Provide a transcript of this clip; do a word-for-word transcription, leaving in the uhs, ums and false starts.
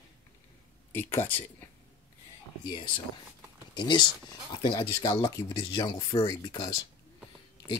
It cuts it. Yeah, so in this, I think I just got lucky with this Jungle Fury because it